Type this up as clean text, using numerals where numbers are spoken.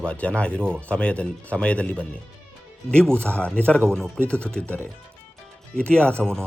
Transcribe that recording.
ಜನ ಇರೋ ಸಮಯದಲ್ಲಿ ಬನ್ನಿ. ನೀವು ಸಹ ನಿಸರ್ಗವನ್ನು ಪ್ರೀತಿಸುತ್ತಿದ್ದರೆ, ಇತಿಹಾಸವನ್ನು.